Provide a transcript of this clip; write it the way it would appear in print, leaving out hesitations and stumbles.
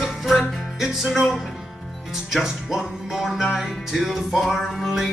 A threat, it's an omen. It's just one more night till the farm.